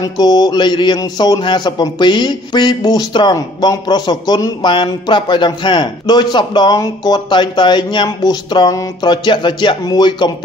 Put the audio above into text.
គោលេខរៀង057ពី Boost Strong បងប្រុសសុគន្ធបានប្រាប់ឲ្យដឹងថាដោយសពដងគាត់តែងតែញ៉ាំ Boost Strong ត្រជាក់ត្រជាក់មួយកំ។